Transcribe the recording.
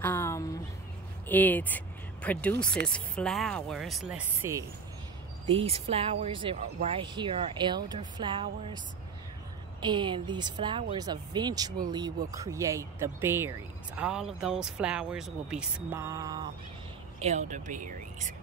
It produces flowers. Let's see. These flowers right here are elderflowers. And these flowers eventually will create the berries. All of those flowers will be small elderberries.